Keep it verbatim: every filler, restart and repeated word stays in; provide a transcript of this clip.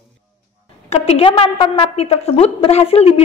Ketiga mantan napi tersebut berhasil.